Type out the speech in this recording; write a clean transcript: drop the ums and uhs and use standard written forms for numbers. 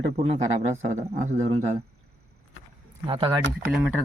पूर्ण खराब रस्ता होता असं धरून चाला. आता गाडीचे किलोमीटर.